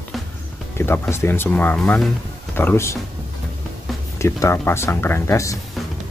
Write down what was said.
Kita pastiin semua aman, terus kita pasang crankcase.